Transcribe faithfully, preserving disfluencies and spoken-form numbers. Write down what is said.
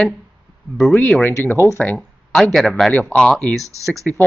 And rearranging the whole thing, I get a value of R is sixty-four.